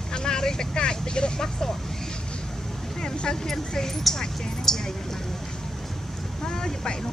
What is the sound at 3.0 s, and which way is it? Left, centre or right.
Vehicle, centre.